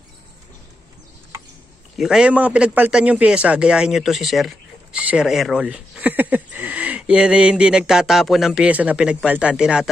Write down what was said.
Kaya yung mga pinagpalitan yung pyesa, gayahin nyo to si Sir Errol. Yan, hindi nagtatapon ng pyesa na pinagpalitan.